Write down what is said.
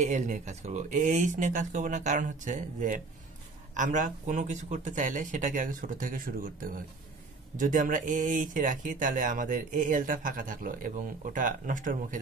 AL নিয়ে কাজ করব, AH নিয়ে কাজ করবো না। কারণ হচ্ছে যে আমরা কোনো কিছু করতে চাইলে সেটাকে আগে ছোট থেকে শুরু করতে হয়। যদি আমরা AH এ রাখি তাহলে আমাদের ALটা ফাঁকা থাকলো এবং ওটা নষ্টের মুখে।